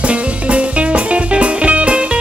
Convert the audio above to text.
(no speech)